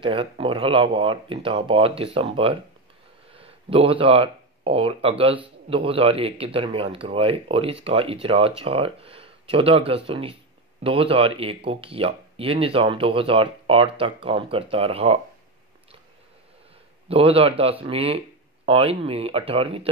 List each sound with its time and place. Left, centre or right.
0.0 s speech: right
17.1 s speech: right